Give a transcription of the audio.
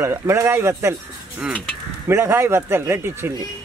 மிளகாய் வத்தல். மிளகாய் வத்தல், ரெட் சில்லி.